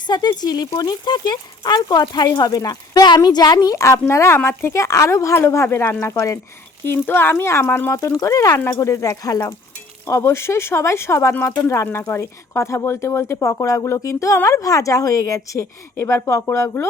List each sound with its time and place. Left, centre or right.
0.1 s speech: left
10.1 s speech: left